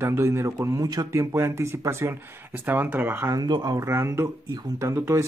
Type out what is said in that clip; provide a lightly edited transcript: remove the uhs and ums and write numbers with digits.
Dinero con mucho tiempo de anticipación, estaban trabajando, ahorrando y juntando todo ese